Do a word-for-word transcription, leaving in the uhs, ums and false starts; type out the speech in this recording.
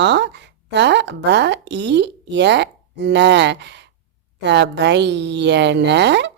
த ப இ ய ந தபையன.